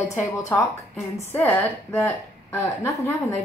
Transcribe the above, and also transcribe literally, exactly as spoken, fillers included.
Table Talk and said that uh, nothing happened. They